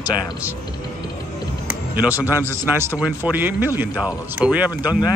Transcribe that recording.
Times. You know, sometimes it's nice to win $48 million, but we haven't done that.